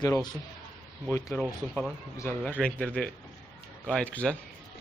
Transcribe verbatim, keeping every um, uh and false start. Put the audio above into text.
Olsun, boyutları olsun falan güzeller. Renkleri de gayet güzel.